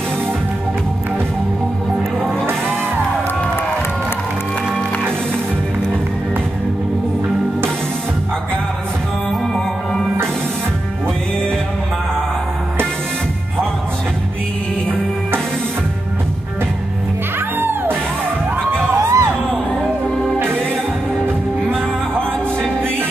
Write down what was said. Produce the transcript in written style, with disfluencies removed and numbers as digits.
I got a stone where my heart should be. I got a stone where my heart should be.